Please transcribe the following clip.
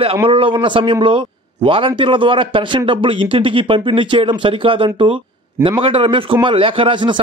అమలులో ఉన్న సమయంలో వాలంటీర్ల ద్వారా పెన్షన్ డబ్బులు ఇంటింటికి పంపిణీ చేయడం సరికాదంటూ నిమ్మగడ్డ రమేష్ కుమార్ లేఖ రాసిన.